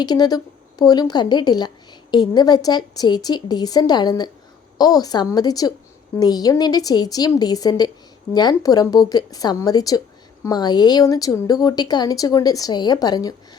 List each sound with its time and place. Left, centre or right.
0.0 s a woman's voice: centre